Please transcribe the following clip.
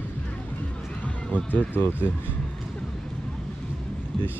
Вот это вот и здесь.